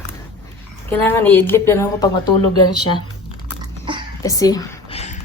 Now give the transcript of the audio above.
Kailangan iidlip yan ako pag matulog yan siya. Kasi